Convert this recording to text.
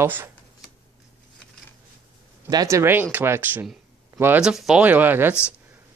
That's a rating collection. Well, it's a foil. That's.